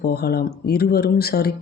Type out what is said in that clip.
போகலாம். இருவரும்.